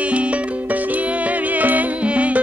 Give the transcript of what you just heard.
ဖြည်းဖြည်း။